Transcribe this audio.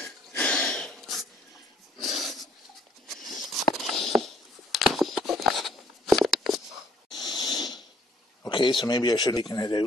Okay, so maybe I should have taken it out.